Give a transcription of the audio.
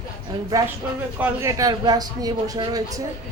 Brush করবে, Colgate আর brush নিয়ে বসে রয়েছে।